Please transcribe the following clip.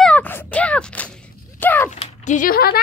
Did you hear that?